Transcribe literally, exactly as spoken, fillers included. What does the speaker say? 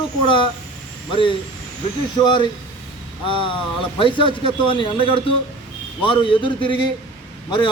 కూడా మరి బ్రిటిష్ వారి ఆ, వాళ్ళ పైశాచికత్వాన్ని ఎండగడుతూ వారు ఎదురు తిరిగి మరి.